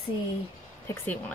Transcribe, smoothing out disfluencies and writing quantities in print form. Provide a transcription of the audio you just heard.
Pixi one.